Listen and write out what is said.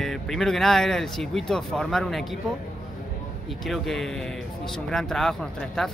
Primero que nada era el circuito formar un equipo y creo que hizo un gran trabajo nuestra staff.